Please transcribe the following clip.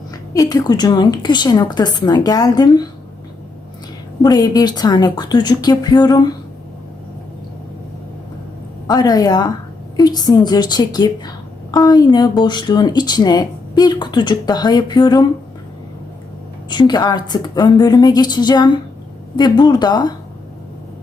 Etek ucumun köşe noktasına geldim. Buraya bir tane kutucuk yapıyorum. Araya 3 zincir çekip aynı boşluğun içine bir kutucuk daha yapıyorum. Çünkü artık ön bölüme geçeceğim ve burada.